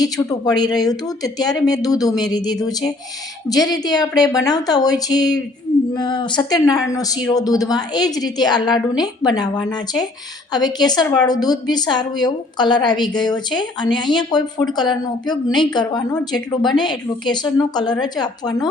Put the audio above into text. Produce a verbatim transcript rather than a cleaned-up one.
છૂટું પડી રહ્યું હતું, તે ત્યારે મેં દૂધ ઉમેરી દીધું છે. જે રીતે આપણે બનાવતા હોય છીએ સત્યનારાયણનો શીરો દૂધમાં, એ જ રીતે આ લાડુને બનાવવાના છે. હવે કેસરવાળું દૂધ બી સારું એવું કલર આવી ગયો છે અને અહીંયા કોઈ ફૂડ કલરનો ઉપયોગ નહીં કરવાનો, જેટલું બને એટલું કેસરનો કલર જ આપવાનો.